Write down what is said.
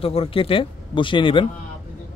করে কেটে বসিয়ে নেবেন।